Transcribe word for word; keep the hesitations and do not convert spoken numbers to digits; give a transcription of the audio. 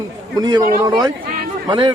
উনি এবং ওনার ওয়াইফ মানে।